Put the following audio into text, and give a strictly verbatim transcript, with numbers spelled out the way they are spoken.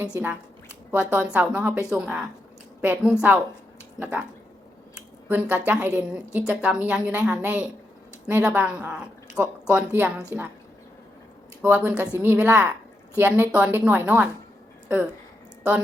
จังซี่นะเพราะว่าตอนเช้าเนาะเราไปส่งอ่าแปดโมงเช้าแล้วก็ เพิ่นก็จะให้เล่นกิจกรรมอิหยังอยู่ในหันใน ในระหว่างอ่าก่ก่อนเที่ยงจังซี่นะ เพราะว่าเพิ่นก็สิมีเวลาเขียนในตอนเด็กน้อยนอน เออ ตอน